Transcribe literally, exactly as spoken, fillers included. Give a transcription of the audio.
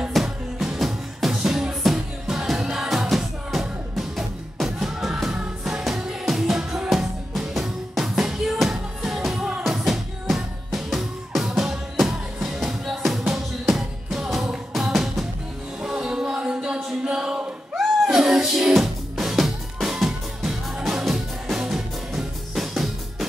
In front of you, but you were singing by the light of the sun. Take a lady, you're caressing me. I take you up, I turn you on, I take you everything. I wanna lie to you, so won't you let it go? I wanna give you all you want, and don't you know? That you. I know you better than this.